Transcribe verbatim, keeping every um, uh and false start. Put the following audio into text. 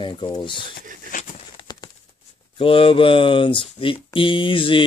Ankles. Glowbones, the easy.